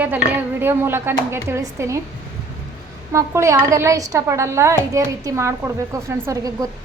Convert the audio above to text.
Video ಮೂಲಕ ನಿಮಗೆ ತಿಳಿಸ್ತೀನಿ. ಮಕ್ಕಳು ಯಾವುದೆಲ್ಲ ಇಷ್ಟಪಡಲ್ಲ, ಇದೇ ರೀತಿ ಮಾಡಿಕೊಡ್ಬೇಕು ಫ್ರೆಂಡ್ಸ್. ಅವರಿಗೆ ಗೊತ್ತು.